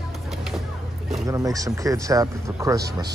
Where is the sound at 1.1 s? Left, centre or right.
Centre.